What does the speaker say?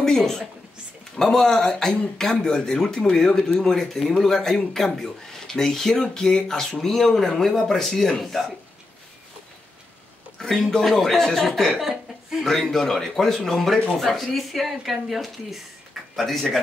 Míos, hay un cambio, del último video que tuvimos en este mismo lugar, hay un cambio. Me dijeron que asumía una nueva presidenta. Sí. Rindo honores, es usted. Rindo honores. ¿Cuál es su nombre? Con fuerza. Patricia Candia Ortiz. Patricia.